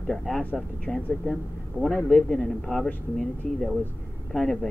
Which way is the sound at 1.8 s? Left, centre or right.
Right.